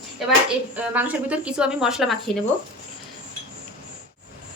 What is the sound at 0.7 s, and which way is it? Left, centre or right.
Speech, centre.